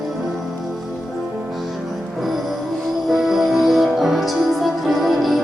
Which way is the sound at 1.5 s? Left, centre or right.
Centre.